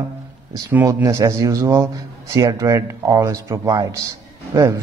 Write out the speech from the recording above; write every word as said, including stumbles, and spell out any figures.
Smoothness as usual, crDroid always provides. Well,